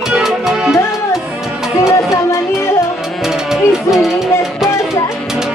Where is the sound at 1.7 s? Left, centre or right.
Left.